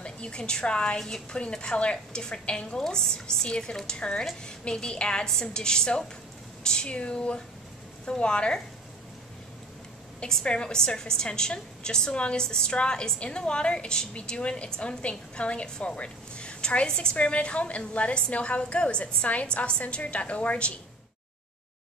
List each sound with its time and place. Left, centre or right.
0.0 s a woman's voice: centre
10.2 s a woman's voice: centre